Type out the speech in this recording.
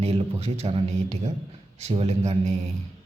నీళ్లు పోసి చాలా నీట్గా శివలింగాన్ని.